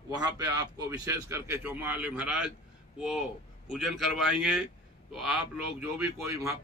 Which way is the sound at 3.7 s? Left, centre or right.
Centre.